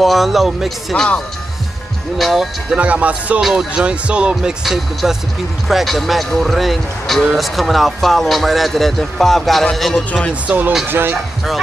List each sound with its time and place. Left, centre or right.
0.0 s speech: centre
0.9 s speech: centre
2.1 s speech: centre
2.7 s speech: right
3.3 s speech: centre
3.7 s speech: centre
4.6 s speech: centre
10.9 s speech: right